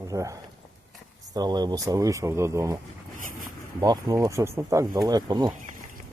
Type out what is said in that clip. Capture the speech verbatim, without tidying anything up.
Вже з тролейбуса вийшов додому. Бахнуло щось, ну так далеко, ну.